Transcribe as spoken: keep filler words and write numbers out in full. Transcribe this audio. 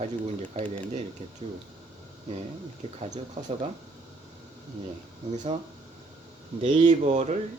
가지고 이제 가야 되는데 이렇게 쭉 예, 이렇게 가죠. 커서가. 예, 여기서 네이버를.